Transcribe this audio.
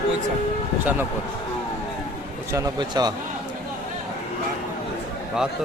95, 95 চাওয়া, 72।